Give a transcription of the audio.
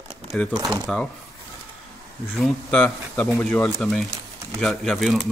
Retentor frontal. Junta da bomba de óleo também já veio.